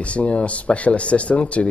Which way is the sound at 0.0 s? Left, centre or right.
Left.